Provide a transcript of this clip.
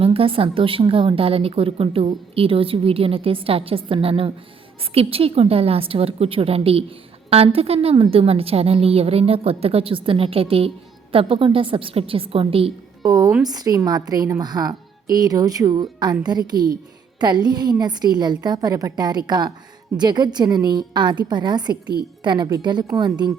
సంతోషంగా ఉండాలని కోరుకుంటూ ఈరోజు వీడియోనైతే స్టార్ట్ చేస్తున్నాను. స్కిప్ చేయకుండా లాస్ట్ వరకు చూడండి. అంతకన్నా ముందు మన ఛానల్ని ఎవరైనా కొత్తగా చూస్తున్నట్లయితే తప్పకుండా సబ్స్క్రైబ్ చేసుకోండి. ఓం శ్రీ మాత్రే నమః. ఈరోజు అందరికీ తల్లి అయిన శ్రీ లలితా పరభట్టారిక జగజ్జనని ఆదిపరాశక్తి తన బిడ్డలకు అందించే.